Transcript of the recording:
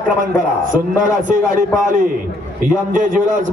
क्रमांकाला. सुंदर अशी गाडी पाहिली. MJ jewellers.